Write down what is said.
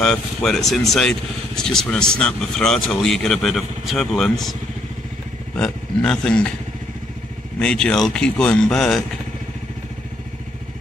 Where it's inside, it's just when I snap the throttle you get a bit of turbulence, but nothing major. I'll keep going back.